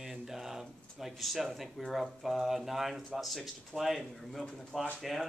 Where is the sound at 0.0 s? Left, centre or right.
Centre.